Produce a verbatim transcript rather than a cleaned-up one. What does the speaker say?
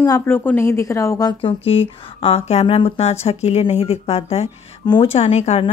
आप लोगों को नहीं दिख रहा होगा क्योंकि आ, कैमरा में उतना अच्छा क्लियर नहीं दिख पाता है। मोच आने के कारण।